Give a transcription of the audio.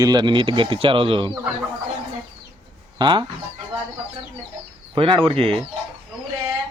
ఇల్లు అన్ని నీట్గా కట్టించి ఆ రోజు. ఆ? పోయినాడు ఊరికి.